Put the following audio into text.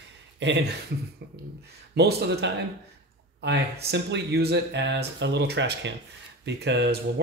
And most of the time, I simply use it as a little trash can because when